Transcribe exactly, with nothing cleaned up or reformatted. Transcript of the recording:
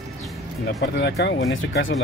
En la parte de acá, o en este caso la